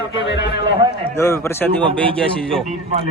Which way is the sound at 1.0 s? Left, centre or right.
Centre.